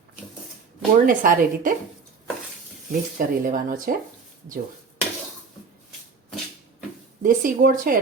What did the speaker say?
ગોળને સારી રીતે મિક્સ કરી લેવાનો છે. જો, દેશી ગોળ છે.